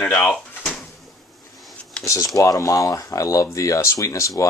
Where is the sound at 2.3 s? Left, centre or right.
Left.